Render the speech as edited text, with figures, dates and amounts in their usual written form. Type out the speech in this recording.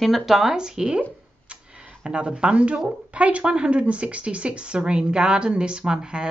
Thinlit dies here. Another bundle. Page 166, Serene Garden. This one